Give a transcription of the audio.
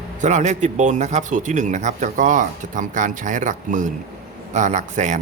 สำหรับเลขติดบนนะครับ สูตรที่1นะครับก็จะทำการใช้หลักหมื่น หลักแสน